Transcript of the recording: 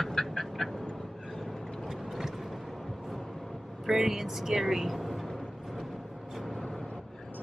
Pretty and scary.